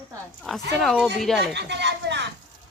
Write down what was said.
আসছে না, ও বিড়াল এটা।